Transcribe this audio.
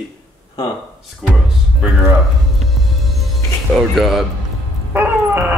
Huh. Squirrels. Bring her up. Oh God.